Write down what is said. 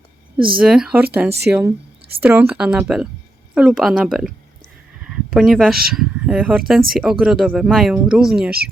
Z hortensją Strong Annabelle lub Annabelle. Ponieważ hortensje ogrodowe mają również